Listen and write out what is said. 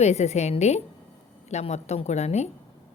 వేసేసేయండి ఇలా మొత్తం కూడాని.